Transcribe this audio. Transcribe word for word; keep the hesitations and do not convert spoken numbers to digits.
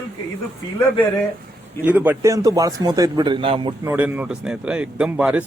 ಇದು ಫೀಲ ಬೇರೆ. ಇದು ಬಟ್ಟೆ ಅಂತೂ ಬಾಳ ಸ್ಮೂತ್ ಐತ್ ಬಿಡ್ರಿ. ನಾ ಮುಟ್ ನೋಡೇನ್ ನೋಡ್ರಿ ಸ್ನೇಹಿತರೆ, ಎಕ್ದಮ್ ಭಾರಿ.